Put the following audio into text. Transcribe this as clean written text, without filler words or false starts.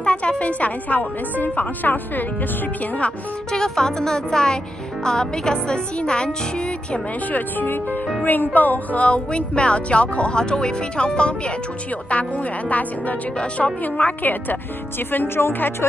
大家分享一下我们新房上市的一个视频哈。这个房子呢，在Vegas 的西南区铁门社区 Rainbow 和 Windmill 交口哈，周围非常方便，出去有大公园、大型的这个 shopping market，几分钟开车。